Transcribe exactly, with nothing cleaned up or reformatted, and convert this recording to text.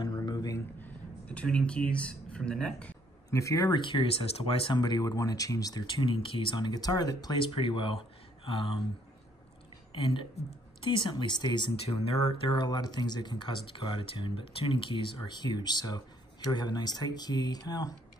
Removing the tuning keys from the neck. And if you're ever curious as to why somebody would want to change their tuning keys on a guitar that plays pretty well um, and decently stays in tune, there are, there are a lot of things that can cause it to go out of tune, but tuning keys are huge. So here we have a nice tight key. Well,